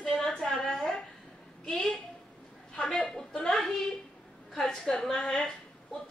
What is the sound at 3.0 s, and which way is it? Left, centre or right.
Speech, left.